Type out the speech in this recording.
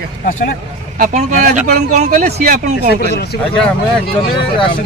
ଆପଣ କଣ ରାଜ୍ୟପାଳଙ୍କୁ କଣ କହିଲେ, ସିଏ ଆପଣଙ୍କୁ କଣ କହିଲେ? ଆଜ୍ଞା, ଆମେ ଆକ୍ଚୁଆଲି।